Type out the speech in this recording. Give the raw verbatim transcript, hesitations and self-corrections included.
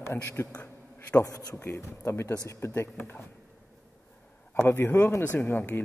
ein Stück Stoff zu geben, damit er sich bedecken kann. Aber wir hören es im Evangelium.